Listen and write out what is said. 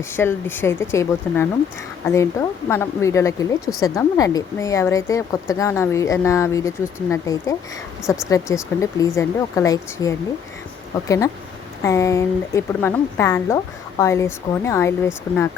Special dish అయితే చేయబోతున్నాను. అదేంటో మనం వీడియోలోకి వెళ్ళి చూసేద్దాం రండి. మీ ఎవరైతే కొత్తగా నా వీడియో చూస్తున్నట్టయితే సబ్స్క్రైబ్ చేసుకోండి ప్లీజ్ అండి, ఒక లైక్ చేయండి, ఓకేనా. అండ్ ఇప్పుడు మనం ప్యాన్లో ఆయిల్ వేసుకొని, ఆయిల్ వేసుకున్నాక.